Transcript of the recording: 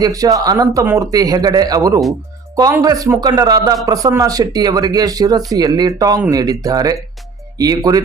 ಅಧ್ಯಕ್ಷ ಅನಂತಮೂರ್ತಿ ಹೆಗಡೆ ಅವರು ಕಾಂಗ್ರೆಸ್ ಮುಖಂಡರಾದ ಪ್ರಸನ್ನ ಶೆಟ್ಟಿಯವರಿಗೆ ಶಿರಸಿಯಲ್ಲಿ ಟಾಂಗ್ ನೀಡಿದ್ದಾರೆ. ಈ ಕುರಿತು.